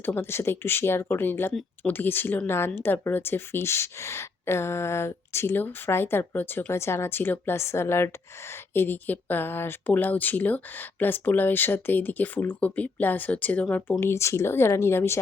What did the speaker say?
তোমাদের সাথে একটু শেয়ার করে নিলাম। ওদিকে ছিল নান, তারপর হচ্ছে ফিশ ছিল ফ্রাই, তারপর হচ্ছে ওখানে চানা ছিল, প্লাস স্যালাড, এদিকে পোলাও ছিল, প্লাস পোলাওয়ের সাথে এদিকে ফুলকপি, প্লাস হচ্ছে তোমার পনির ছিল। যারা নিরামিষ।